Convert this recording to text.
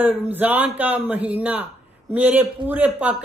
रमज़ान का महीना मेरे पूरे।